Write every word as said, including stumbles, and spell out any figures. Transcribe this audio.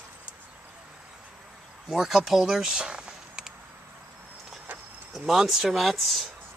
More cup holders. The monster mats.